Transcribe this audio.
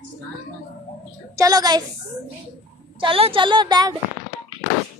చలో గైస్, చలో చలో డాడ్.